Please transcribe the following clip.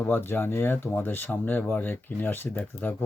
ধন্যবাদ জানিয়ে তোমাদের সামনে এবার কিনে আসছি, দেখতে থাকো।